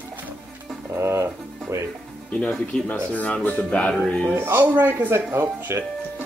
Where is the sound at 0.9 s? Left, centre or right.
Right.